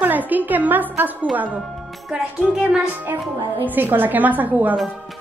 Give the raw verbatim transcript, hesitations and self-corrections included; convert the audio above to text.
Con la skin que más has jugado. Con la skin que más he jugado. Sí, con la que más has jugado.